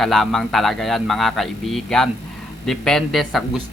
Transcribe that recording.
Lamang talaga yan, mga kaibigan. Depende sa gusto.